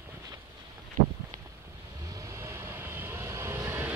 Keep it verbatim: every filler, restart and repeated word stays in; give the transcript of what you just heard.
(no speech)